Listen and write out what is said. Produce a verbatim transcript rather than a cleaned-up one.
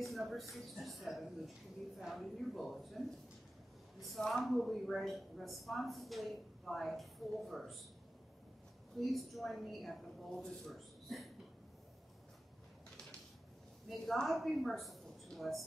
Number sixty-seven, which can be found in your bulletin. The psalm will be read responsively by full verse. Please join me at the bolded verses. May God be merciful to us.